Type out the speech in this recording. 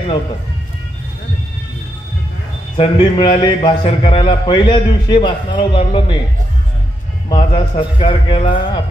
नव्हतं. संधी मिळाली भाषण करायला. पहिल्या दिवशी भाषणाला उभारलो मी, माझा सत्कार केला.